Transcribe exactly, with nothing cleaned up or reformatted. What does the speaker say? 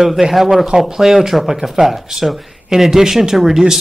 They have what are called pleiotropic effects. So in addition to reducing